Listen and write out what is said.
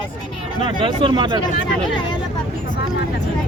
నా గర్ల్స్ మాట్లాడుతున్నారు. Loyola public school నుంచి.